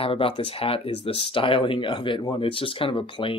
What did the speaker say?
Have about this hat is the styling of it. One, it's just kind of a plain